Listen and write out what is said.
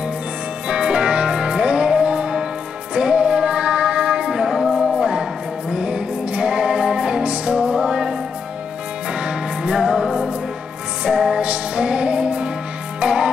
Little did I know what the wind had in store. No such thing.